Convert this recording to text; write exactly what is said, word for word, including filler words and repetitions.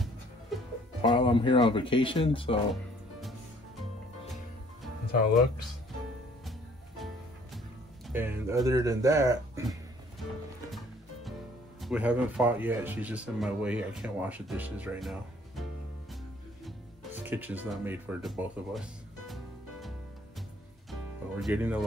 While I'm here on vacation, so that's how it looks. And other than that, we haven't fought yet. She's just in my way. I can't wash the dishes right now. This kitchen's not made for the both of us. But we're getting along.